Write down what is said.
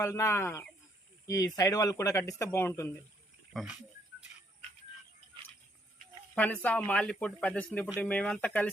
వలన ఈ సైడ్ వాళ్ళు కూడా కట్టిస్తే బాగుంటుంది. పనస, మాల్లిపుట్టు, పెద్ద సిందిపుట్టి మేమంతా కలిసి.